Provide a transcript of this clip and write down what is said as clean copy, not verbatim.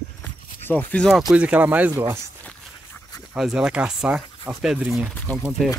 Só fiz uma coisa que ela mais gosta. Fazer ela caçar as pedrinhas. Então quando é